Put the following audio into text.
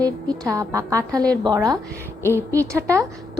পিঠা বা কাঁঠালের বড়া। এই পিঠাটা।